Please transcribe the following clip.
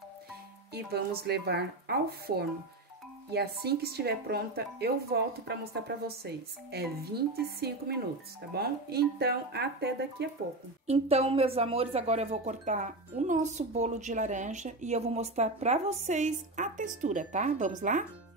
E vamos levar ao forno. E assim que estiver pronta, eu volto pra mostrar pra vocês. É 25 minutos, tá bom? Então, até daqui a pouco. Então, meus amores, agora eu vou cortar o nosso bolo de laranja e eu vou mostrar pra vocês a textura, tá? Vamos lá?